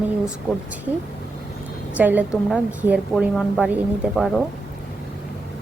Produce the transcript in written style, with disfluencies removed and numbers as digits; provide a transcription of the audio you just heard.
Use করছি, চাইলে তোমরা ঘিয়ের পরিমাণ বাড়িয়ে নিতে পারো।